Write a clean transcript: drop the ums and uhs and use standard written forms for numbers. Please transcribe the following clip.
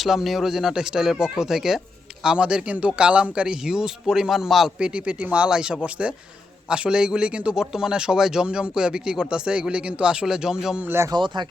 আসলাম নিউরোজিনা টেক্সটাইলের পক্ষ থেকে। আমাদের কিন্তু কালামকারি হিউজ পরিমাণ মাল, পেটি পেটি মাল আইসা পড়ছে। আসলে এইগুলি কিন্তু বর্তমানে সবাই জমজম করে বিক্রি করতেছে। এগুলি কিন্তু আসলে জমজম লেখাও থাকে।